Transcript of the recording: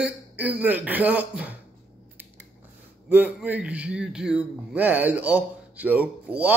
In the cup that makes YouTube mad. Also,